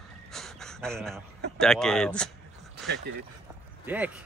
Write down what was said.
I don't know. Decades. Decades. Dick.